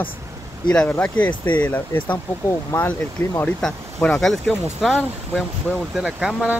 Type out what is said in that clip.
Y la verdad que está un poco mal el clima ahorita. Bueno, acá les quiero mostrar. Voy a voltear la cámara.